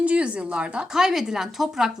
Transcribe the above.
Yüzyıllarda kaybedilen topraklar